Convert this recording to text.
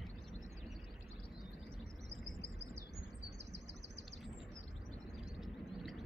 (no speech)